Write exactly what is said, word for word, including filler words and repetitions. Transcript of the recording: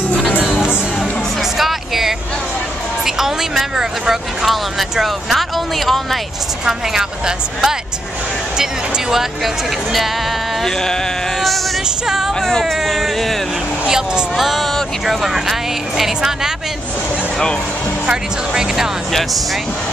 So Scott here is the only member of the Broken Column that drove not only all night just to come hang out with us, but didn't do what? Go take a nap. Yes. I'm gonna shower. I helped load in. He helped us load. He drove overnight, and he's not napping. Oh. Party till the break of dawn. Yes. Right?